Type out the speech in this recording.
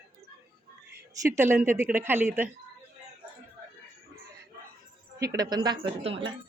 शीतल आणि ते तिकडे खाली इथं. इकडं पण दाखवते तुम्हाला.